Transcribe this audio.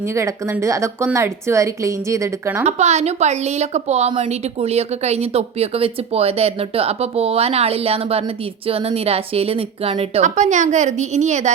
കിടക്കുന്നുണ്ട്. അതൊക്കെ ഒന്ന് അടിച്ചു വാരി ക്ലീൻ ചെയ്തെടുക്കണം. അപ്പൊ അനു പള്ളിയിലൊക്കെ പോകാൻ വേണ്ടിയിട്ട് കുളിയൊക്കെ കഴിഞ്ഞ് തൊപ്പിയൊക്കെ വെച്ച് പോയതായിരുന്നു കേട്ടോ. അപ്പൊ പോവാൻ ആളില്ല എന്ന് പറഞ്ഞ് തിരിച്ചു വന്ന് നിരാശയിൽ നിൽക്കുകയാണ് കേട്ടോ. അപ്പൊ ഞാൻ കരുതി ഇനി ഏതായാലും